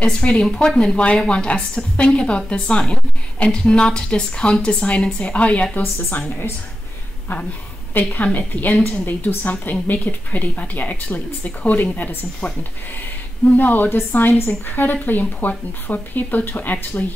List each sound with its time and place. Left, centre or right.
0.0 s a woman's voice: centre
5.8 s speech: left
8.1 s a woman's voice: left
13.6 s speech: left